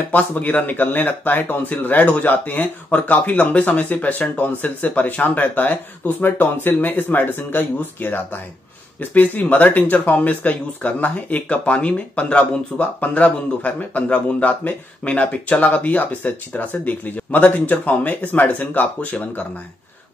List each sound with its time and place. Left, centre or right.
0.1 s speech: left